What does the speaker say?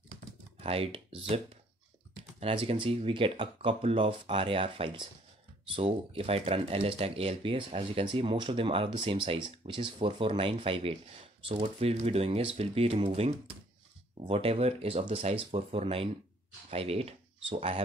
hide zip, and as you can see, we get a couple of RAR files. So if I run ls-alps, as you can see, most of them are of the same size, which is 44958. So what we'll be doing is we'll be removing whatever is of the size 44958. So I have